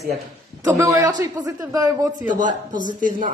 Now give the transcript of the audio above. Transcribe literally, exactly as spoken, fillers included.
Jak To były raczej pozytywne emocje. To była pozytywna.